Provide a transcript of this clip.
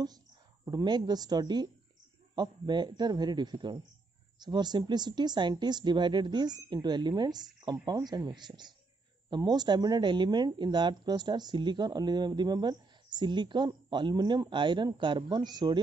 Would make the study of matter very difficult. So for simplicity, scientists divided these into elements, compounds and mixtures. The most abundant element in the earth crust are silicon, only remember silicon, aluminum, iron, carbon, sodium.